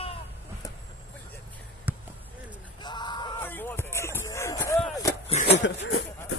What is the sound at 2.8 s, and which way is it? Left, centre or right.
Music, centre.